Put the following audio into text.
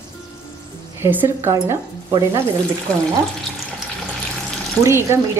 ಹೆಸರು ಕಾಳನ್ನ ವಡೆನ ಇದ್ರಲ್ಲಿ ಬಿಟ್ಕೊಳ್ಳೋಣ. ಉರಿ ಈಗ ಮೀಡಿಯಂ.